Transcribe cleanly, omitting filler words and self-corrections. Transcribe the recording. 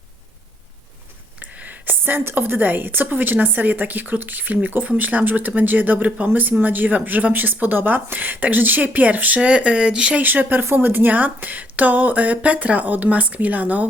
Scent of the Day. Co powiecie na serię takich krótkich filmików? Pomyślałam, że to będzie dobry pomysł i mam nadzieję, że Wam się spodoba. Także dzisiaj pierwszy, dzisiejsze perfumy dnia to Petra od Mask Milano.